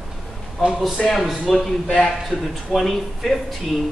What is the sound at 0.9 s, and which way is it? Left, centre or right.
Speech, centre.